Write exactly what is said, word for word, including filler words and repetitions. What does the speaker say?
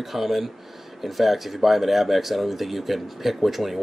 Common. In fact, if you buy them at APMEX, I don't even think you can pick which one you